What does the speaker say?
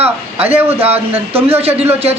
అదే 9వ షెడ్యూల్లో.